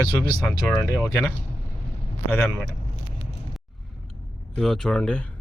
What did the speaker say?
చూపిస్తాను చూడండి, ఓకేనా? అదే అనమాట. ఇదిగో చూడండి.